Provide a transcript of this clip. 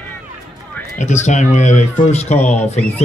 At this time, we have a first call for the